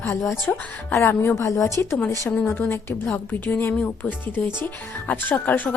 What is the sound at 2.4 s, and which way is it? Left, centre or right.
A woman's voice, left.